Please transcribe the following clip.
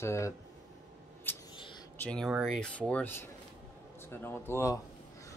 January 4th. Just got done with the little